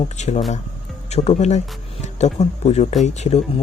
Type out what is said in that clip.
ছিল না। ছোটবেলায় তখন পুজোটাই ছিল।